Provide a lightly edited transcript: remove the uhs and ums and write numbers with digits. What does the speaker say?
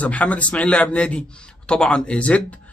محمد إسماعيل لاعب نادي طبعا زد.